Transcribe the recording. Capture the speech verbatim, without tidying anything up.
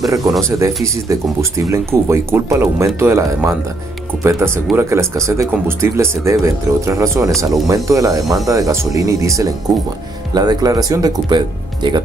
Reconoce déficit de combustible en Cuba y culpa al aumento de la demanda. Cupet asegura que la escasez de combustible se debe, entre otras razones, al aumento de la demanda de gasolina y diésel en Cuba. La declaración de Cupet llega